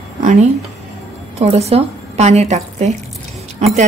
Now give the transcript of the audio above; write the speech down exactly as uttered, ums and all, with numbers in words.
आणि थोडंसं पाणी टाकते आणि त्या.